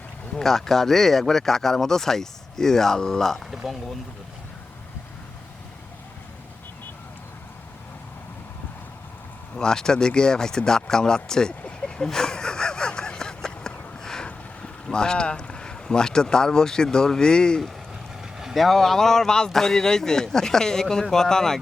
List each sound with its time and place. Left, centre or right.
0.3 s speech: centre
3.5 s speech: centre
9.6 s speech: centre
11.6 s vehicle: centre
12.0 s a sound: centre
14.8 s speech: centre
18.2 s speech: centre